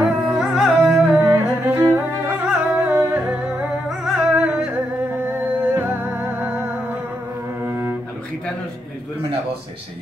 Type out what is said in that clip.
A los gitanos les duermen a voces, señor.